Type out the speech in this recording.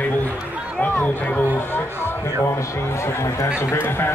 Tables, one pool table, 6 pinball machines, something like that. So bring the family.